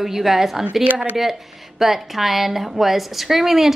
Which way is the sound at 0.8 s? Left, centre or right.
Right.